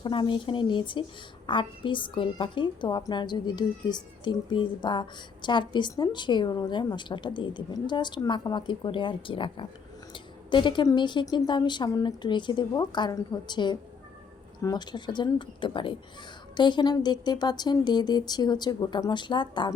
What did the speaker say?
এখন আমি এখানে নিয়েছি 8 পিস কোয়েল পাখি। তো আপনারা যদি 2 পিস, 3 পিস বা 4 পিস নেন সেই অনুযায়ী মশলাটা দিয়ে দেবেন, জাস্ট মাখামাখি করে আর কি রাখা। তো এটাকে মেখে কিন্তু আমি সামান্য একটু রেখে দেবো, কারণ হচ্ছে মশলাটা যেন ঢুকতে পারে। তো এখানে আমি দেখতেই পাচ্ছেন দিয়ে দিচ্ছি হচ্ছে গোটা মশলা, তার